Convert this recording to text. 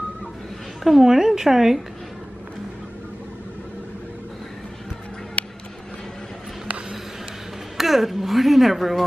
Good morning, Trike. Good morning, everyone.